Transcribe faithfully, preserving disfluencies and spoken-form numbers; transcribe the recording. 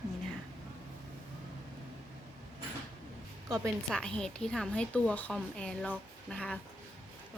นี่นะคะ ก็เป็นสาเหตุที่ทำให้ตัวคอมแอร์ล็อกนะคะ